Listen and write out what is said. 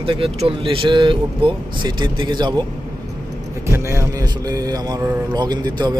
থেকে 40-এ উঠবো, সিটির দিকে যাব। এখানে আমি আসলে আমার লগ ইন দিতে হবে।